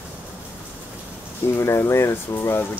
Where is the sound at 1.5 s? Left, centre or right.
Left.